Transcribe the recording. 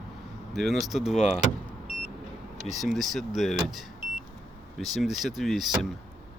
92, 89, 88.